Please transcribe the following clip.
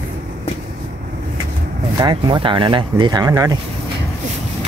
Cái cũng quá trời nè đây, mình đi thẳng đến đó đi.